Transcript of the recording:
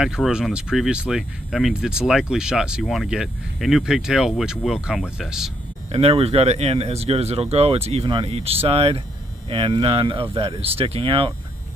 Had corrosion on this previously. That means it's likely shot, so you want to get a new pigtail, which will come with this. And there we've got it in as good as it'll go. It's even on each side and none of that is sticking out.